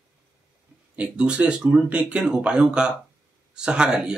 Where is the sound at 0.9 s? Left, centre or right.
Centre.